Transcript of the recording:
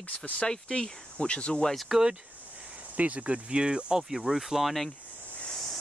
For safety, which is always good. There's a good view of your roof lining.